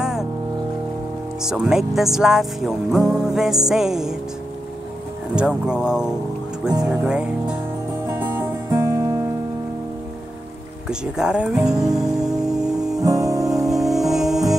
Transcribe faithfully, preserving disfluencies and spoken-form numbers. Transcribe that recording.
So make this life your movie set and don't grow old with regret. 'Cause you gotta reach.